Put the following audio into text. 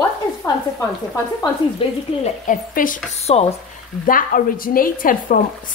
What is Fante Fante? Fante Fante is basically like a fish sauce that originated from